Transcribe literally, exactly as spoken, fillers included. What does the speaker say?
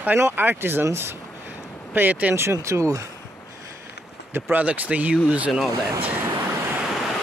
I know artisans pay attention to the products they use and all that.